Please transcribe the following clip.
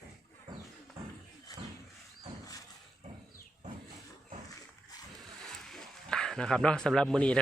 นะครับเนาะสำหรับมื้อนี้